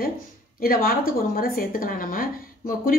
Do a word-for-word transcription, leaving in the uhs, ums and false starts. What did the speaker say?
இதை வாரத்துக்கு ஒரு முறை சேர்த்துக்கலாம். நம்ம குறி.